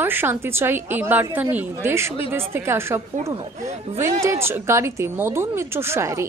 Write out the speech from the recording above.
শান্তি চাই এই বার্তা নিয়ে দেশ বিদেশ থেকে আসা পুরনো ভিন্টেজ গাড়িতে মদন মিত্র শায়েরি।